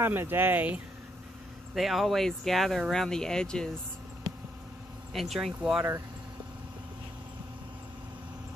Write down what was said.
Time of day, they always gather around the edges and drink water.